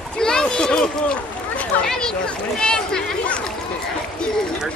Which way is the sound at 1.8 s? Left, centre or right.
Centre.